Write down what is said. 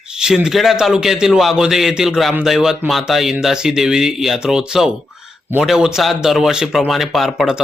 शिंदखेडा तालुक्यातील वाघोदे येथील ग्रामदैवत माता इंदासी देवी यात्रोत्सव मोठ्या उत्साहात दरवर्षीप्रमाणे पार पडत.